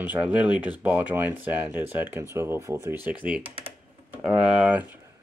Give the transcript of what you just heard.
Are literally just ball joints, and his head can swivel full 360.